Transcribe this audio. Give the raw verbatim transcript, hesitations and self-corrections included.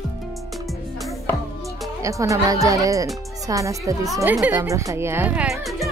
এখন আমরা যারে চা নাস্তা দিছি, ওটা আমরা খাই। আর।